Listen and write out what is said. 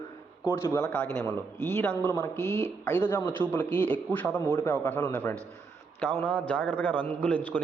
కోడి చూపు గల కాకినేమలు. ఈ రంగులు మనకి ఐదో జాముల చూపులకి ఎక్కువ శాతం ఓడిపోయే అవకాశాలు ఉన్నాయి ఫ్రెండ్స్. కావున జాగ్రత్తగా రంగులు ఎంచుకొని.